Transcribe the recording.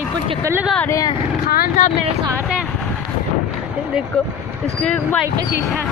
पर चक्कर लगा रहे हैं। खान साहब मेरे साथ हैं। देखो इसके बाइक का शीशा।